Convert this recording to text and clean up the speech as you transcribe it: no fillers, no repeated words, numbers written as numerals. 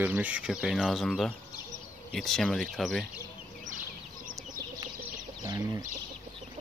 Görmüş köpeğin ağzında. Yetişemedik tabi. Yani.